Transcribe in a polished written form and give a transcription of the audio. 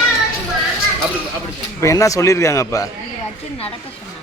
இப்போ என்ன சொல்லியிருக்காங்க இப்போ? இது வச்சு நடக்க சொன்னாங்க.